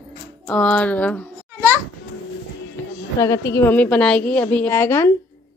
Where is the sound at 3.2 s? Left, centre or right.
Centre.